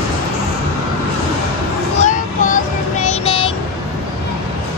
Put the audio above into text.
4 balls remaining.